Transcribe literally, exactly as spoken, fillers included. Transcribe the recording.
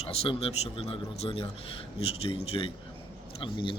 Czasem lepsze wynagrodzenia niż gdzie indziej, ale mi nie.